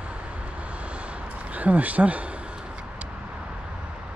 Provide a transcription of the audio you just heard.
Arkadaşlar.